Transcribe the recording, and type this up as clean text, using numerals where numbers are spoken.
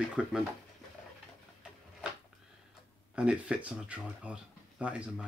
Equipment, and it fits on a tripod. That is amazing.